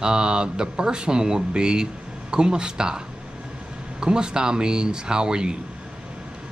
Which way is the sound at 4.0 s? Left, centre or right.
Centre.